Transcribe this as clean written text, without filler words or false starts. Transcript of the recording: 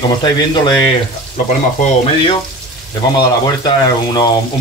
Como estáis viendo, lo ponemos a fuego medio, le vamos a dar la vuelta un